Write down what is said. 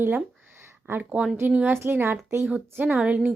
নিলাম। আর কন্টিনিউয়াসলি নাড়তেই হচ্ছে, নাহলে।